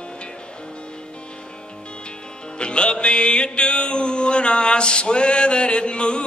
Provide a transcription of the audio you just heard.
But love me you do, and I swear that it moves.